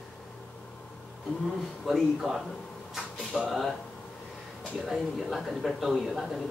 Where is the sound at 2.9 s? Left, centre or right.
Centre.